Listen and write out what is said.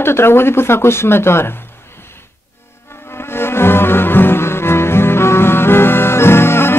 Το τραγούδι που θα ακούσουμε τώρα.